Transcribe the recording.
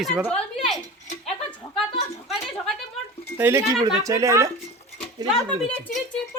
জল বিরে একবার ঝকাতো, ঝকাইতে ঝকাইতে মোর তাইলে কি করে দিচ্ছে? এলে এলে জল তো বিরে চিরিক চিরিক।